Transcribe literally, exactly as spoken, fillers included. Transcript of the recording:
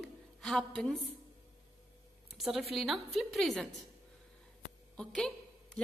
Happens مصرف لينا في ال present, okay.